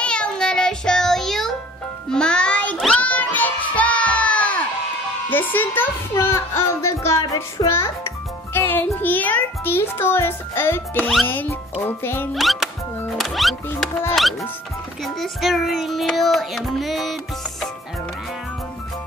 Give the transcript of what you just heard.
I'm gonna show you my garbage truck. This is the front of the garbage truck. And here, these doors open, open, close, open, close. Look at the steering wheel, it moves around.